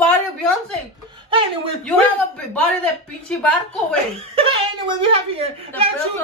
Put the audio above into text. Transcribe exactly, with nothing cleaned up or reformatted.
Body of Beyonce. Anyways, You have a body de pinche barco, güey. Anyways, we have here. The